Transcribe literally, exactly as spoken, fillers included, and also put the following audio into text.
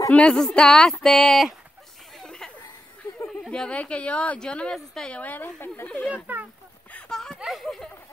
Me asustaste. Ya ve que yo, yo no me asusté, yo voy a la expectativa.